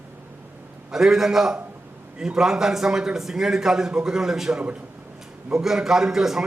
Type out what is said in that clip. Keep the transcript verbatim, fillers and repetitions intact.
అదేవిధంగా ఈ ప్రాంతానికి సంబంధించిన సింగరేణి కాలేజ్ బొగ్గు గనుల విషయంలో ఒకటి, బొగ్గుగని కార్మికుల సమస్య.